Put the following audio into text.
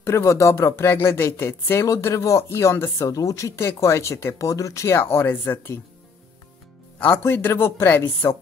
Prvo dobro pregledajte celo drvo i onda se odlučite koje ćete područja orezati. Ako je drvo previsoko,